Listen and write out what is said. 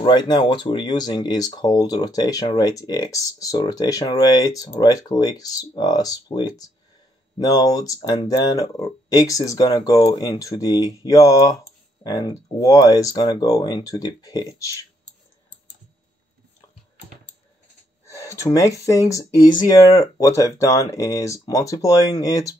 Right now what we're using is called rotation rate X. So rotation rate, right click, split nodes, and then X is gonna go into the yaw and Y is gonna go into the pitch. To make things easier, what I've done is multiplying it.